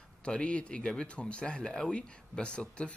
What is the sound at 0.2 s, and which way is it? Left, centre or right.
Speech, centre.